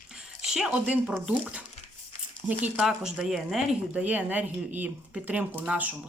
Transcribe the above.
Ще один продукт, який також дає енергію і підтримку нашому